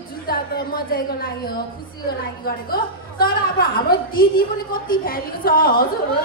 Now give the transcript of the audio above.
जुत्ता त मजाको लागि हो, खुसीको लागि गरेको, तर अब हाम्रो दिदी पनि कति भ्याल्यु छ हजुर।